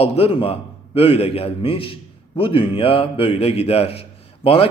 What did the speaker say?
Aldırma, böyle gelmiş, bu dünya böyle gider. Bana.